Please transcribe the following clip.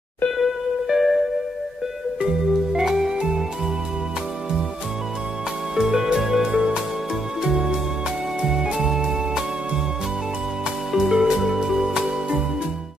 (no speech)